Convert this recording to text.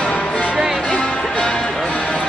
Great.